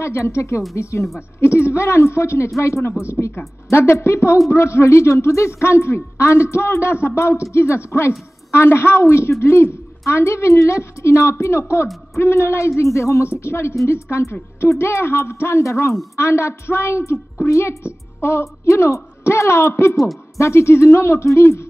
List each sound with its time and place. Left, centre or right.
0.0 s a woman's voice: left